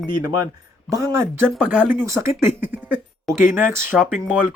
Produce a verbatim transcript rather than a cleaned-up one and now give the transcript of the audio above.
Hindi naman. Baka nga dyan pa galing yung sakit eh. Okay, next, shopping mall.